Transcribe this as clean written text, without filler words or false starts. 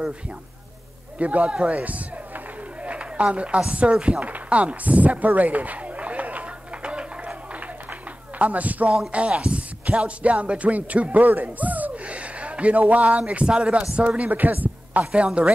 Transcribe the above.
Him. Give God praise. I serve Him. I'm separated. I'm a strong ass couched down between two burdens. You know why I'm excited about serving Him? Because I found the rest.